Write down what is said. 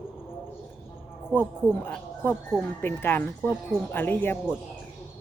ควบคุมเป็นการควบคุมอิริยาบถ